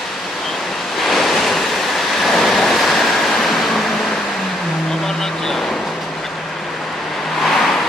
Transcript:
アバランチが。